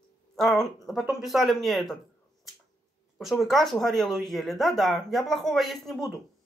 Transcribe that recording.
А потом писали мне этот, что вы кашу горелую ели. Да-да, я плохого есть не буду.